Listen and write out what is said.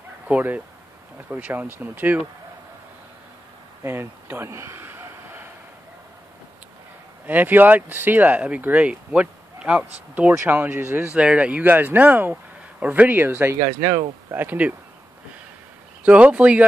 Record it. Ice Bucket Challenge number 2. And done. And if you like to see that, that'd be great. What outdoor challenges is there that you guys know, or videos that you guys know that I can do? So hopefully you guys